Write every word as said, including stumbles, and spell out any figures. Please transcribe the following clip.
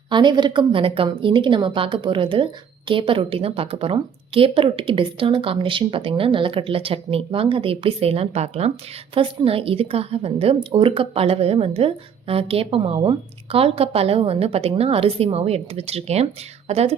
அனைவருக்கும் வணக்கம். இன்றைக்கி நம்ம பார்க்க போகிறது கேப்ப ரொட்டி தான் பார்க்க போகிறோம். கேப்ப ரொட்டிக்கு பெஸ்ட்டான காம்பினேஷன் பார்த்திங்கன்னா நிலக்கடலை சட்னி. வாங்க அதை எப்படி செய்யலான்னு பார்க்கலாம். ஃபஸ்ட் நான் இதுக்காக வந்து ஒரு கப் அளவு வந்து கேப்ப மாவும் கால் கப் அளவு வந்து பார்த்திங்கன்னா அரிசி மாவும் எடுத்து வச்சுருக்கேன். அதாவது.